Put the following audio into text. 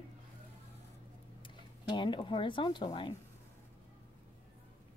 And a horizontal line.